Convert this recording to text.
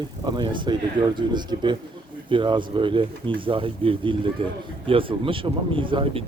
Anayasayı da gördüğünüz gibi biraz böyle mizahi bir dille de yazılmış ama mizahi bir